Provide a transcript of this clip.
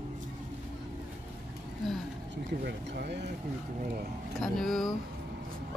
So you can rent a kayak or you can rent a canoe.